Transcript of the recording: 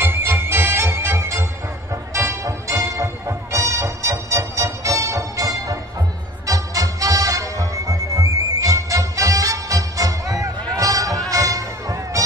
(no speech)